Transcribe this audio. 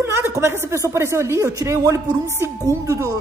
Nada, como é que essa pessoa apareceu ali? Eu tirei o olho por um segundo do...